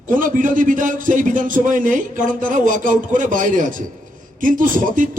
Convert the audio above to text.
কোনো বিরোধী বিধায়ক সেই বিধানসভায় নেই, কারণ তারা ওয়াকআউট করে বাইরে আছে। কিন্তু সতীর্থ।